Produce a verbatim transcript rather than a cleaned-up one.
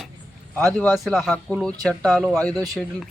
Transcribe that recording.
ఆదివాసీల హక్కులు, చట్టాలు, ఐదో షెడ్యూల్.